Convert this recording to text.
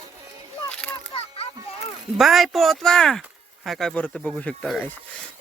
Bye पोतवा. हा काय परत बघू शकता काय.